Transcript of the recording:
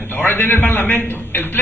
Ahora ya en el Parlamento, el